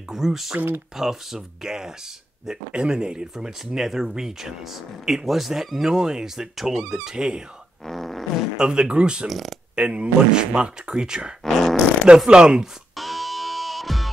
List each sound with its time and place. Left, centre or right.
0.1 s speech: centre
5.9 s speech: centre
7.8 s fart: centre
8.5 s speech: right
9.3 s speech: centre
9.8 s speech: right
11.4 s fart: centre
12.3 s speech: right
12.9 s music: centre